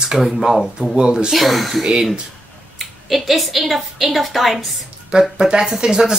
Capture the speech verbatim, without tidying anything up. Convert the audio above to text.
It's going mal. The world is starting to end. It is end of end of times. But but that's the thing. It's not the